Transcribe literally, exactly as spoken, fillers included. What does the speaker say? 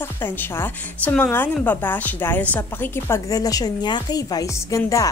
Nasaktan siya sa mga nambabash dahil sa pakikipagrelasyon niya kay Vice Ganda.